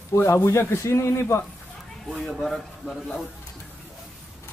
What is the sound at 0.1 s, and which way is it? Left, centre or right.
A man's voice, left.